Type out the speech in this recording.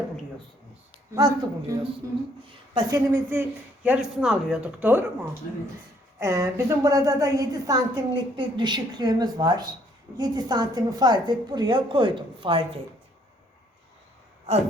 Buluyorsunuz. Nasıl buluyorsunuz? Basenimizi yarısını alıyorduk, doğru mu? Evet. Bizim burada da 7 santimlik bir düşüklüğümüz var. 7 santimi farz et, buraya koydum farz et.